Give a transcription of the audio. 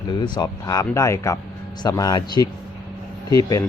หรือสอบถามได้กับสมาชิก ที่เป็น